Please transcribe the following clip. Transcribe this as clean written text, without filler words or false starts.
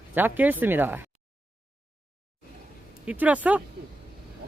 잡겠습니다. 입질 왔어?